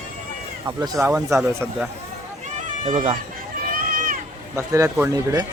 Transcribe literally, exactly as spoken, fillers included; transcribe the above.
आपलं श्रावण चालू आहे सध्या. हे बघा, बसलेले आहेत कोणी इकडे.